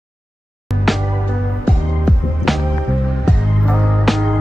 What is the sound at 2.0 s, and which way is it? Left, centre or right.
Music, centre.